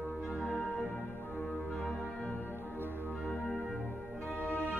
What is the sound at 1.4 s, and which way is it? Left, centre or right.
Music, centre.